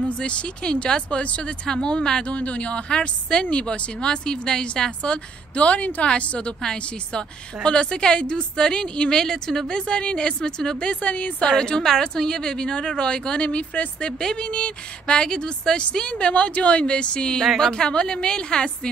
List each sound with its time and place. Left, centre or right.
0.2 s a woman's voice: left
1.2 s a woman's voice: left
1.7 s a woman's voice: left
2.3 s a woman's voice: left
5.1 s a woman's voice: left
6.6 s a woman's voice: centre
9.1 s a woman's voice: centre
9.7 s a woman's voice: left
11.0 s a woman's voice: left
11.4 s a woman's voice: centre